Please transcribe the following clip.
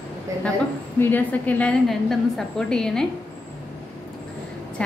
അപ്പം വീഡിയോസൊക്കെ എല്ലാവരും കണ്ടൊന്ന് സപ്പോർട്ട് ചെയ്യണേ.